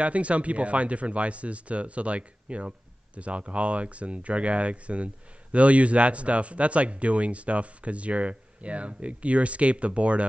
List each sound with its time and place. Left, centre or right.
0.0 s speech: right